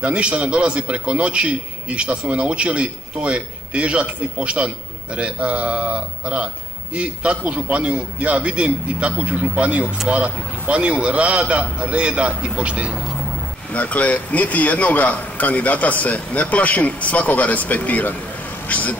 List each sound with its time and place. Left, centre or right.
0.0 s a man's voice: right
13.7 s a man's voice: left